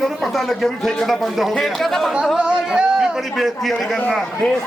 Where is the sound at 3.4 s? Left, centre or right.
Centre.